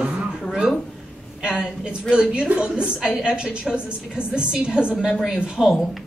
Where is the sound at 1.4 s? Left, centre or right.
Centre.